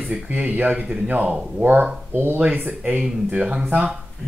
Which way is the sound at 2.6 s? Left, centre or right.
Right.